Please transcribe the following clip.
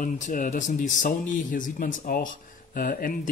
Und das sind die Sony, hier sieht man es auch, MD.